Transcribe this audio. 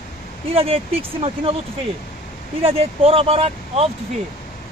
1 adet Bixi makinalı tüfeği, 1 adet Bora Barak av tüfeği.